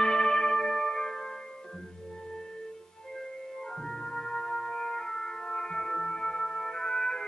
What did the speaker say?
(no speech)